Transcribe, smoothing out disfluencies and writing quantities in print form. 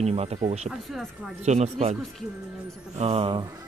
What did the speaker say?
Нема такого, щоб. А все на складе. Всё на складе. Весь куски у меня весь это. А.